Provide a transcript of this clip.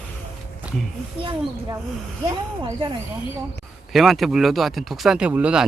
희양목이라고 이게? 희양목 알잖아 이거. 뱀한테 물려도 하여튼 독사한테 물려도 안.